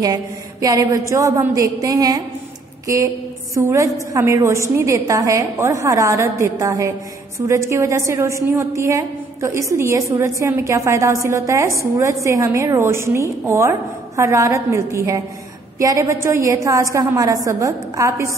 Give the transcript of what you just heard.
है। प्यारे बच्चों, अब हम देखते हैं कि सूरज हमें रोशनी देता है और हरारत देता है। सूरज की वजह से रोशनी होती है, तो इसलिए सूरज से हमें क्या फ़ायदा हासिल होता है? सूरज से हमें रोशनी और हरारत मिलती है। प्यारे बच्चों, ये था आज का हमारा सबक। आप इस